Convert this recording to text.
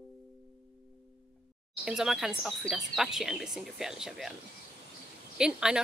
Im Sommer kann es auch für das Budgie ein bisschen gefährlicher werden. In einer